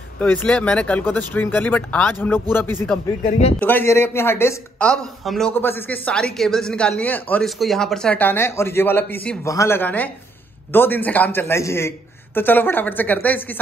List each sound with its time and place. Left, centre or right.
0.2 s a man's voice: centre
3.3 s speech: left
3.5 s a man's voice: centre